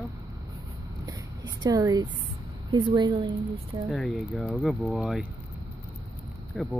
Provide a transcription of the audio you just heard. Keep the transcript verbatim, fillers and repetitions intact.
He still is. He's wiggling his tail. There you go. Good boy. Good boy.